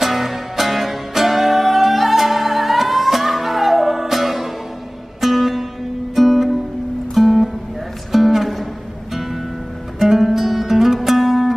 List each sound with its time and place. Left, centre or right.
0.0 s music: centre
9.9 s music: centre